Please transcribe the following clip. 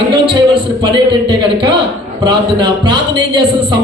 సంఘం చేయవలసిన పని ఏంటంటే కనుక ప్రార్థన. ప్రార్థన ఏం చేస్తుంది?